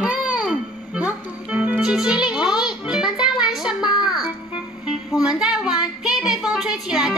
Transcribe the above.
琪琪、玲玲，你们在玩什么？我们在玩可以被风吹起来的。